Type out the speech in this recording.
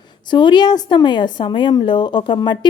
సూర్యాస్తమయ సమయంలో ఒక మట్టి